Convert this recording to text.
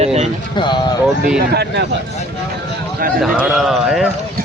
કોબી, ધાણા હે.